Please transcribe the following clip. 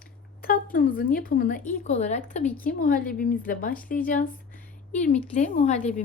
Tatlımızın yapımına ilk olarak tabii ki muhallebimizle başlayacağız. İrmikli muhallebi.